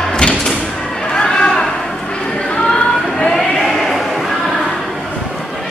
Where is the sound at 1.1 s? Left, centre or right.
Left.